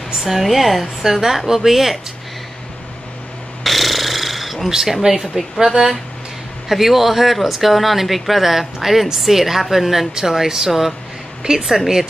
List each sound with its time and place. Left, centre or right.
0.2 s a woman's voice: centre
3.6 s a sound: centre
4.6 s a woman's voice: centre
6.7 s speech: centre
11.5 s speech: right